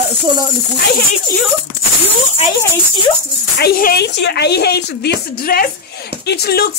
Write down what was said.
So I hate you. You, I hate you. I hate you. I hate this dress. It looks